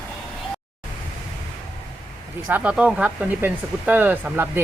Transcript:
สวัสดีครับต่อโต้งครับ ตัวนี้เป็นสกูตเตอร์สำหรับเด็ก